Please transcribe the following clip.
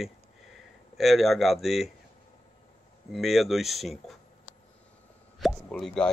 LHD 625. Vou ligar.